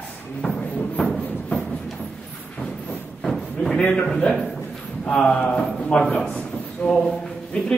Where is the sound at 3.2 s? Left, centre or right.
Centre.